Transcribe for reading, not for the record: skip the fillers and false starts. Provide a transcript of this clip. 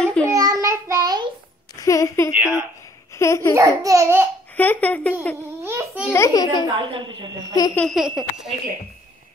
Put it on my face? Yeah. You did it. You see? కాలు కనిపించట్లేదు. పైకి.